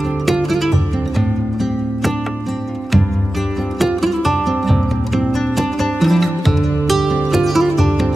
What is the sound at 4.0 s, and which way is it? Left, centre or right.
Music, centre.